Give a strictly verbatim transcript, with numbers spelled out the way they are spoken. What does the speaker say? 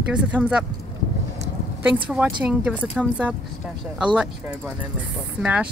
Give us a thumbs up. Thanks for watching. Give us a thumbs up. Smash that A like. subscribe button and like button. Smash.